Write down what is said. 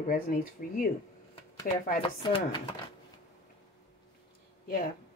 Resonates for you. Clarify the Sun. Yeah.